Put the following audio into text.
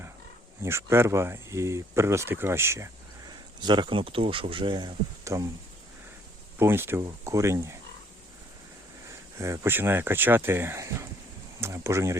ніж перва, і прирости краще. За рахунок того, що вже там повністю корінь починає качати поживні.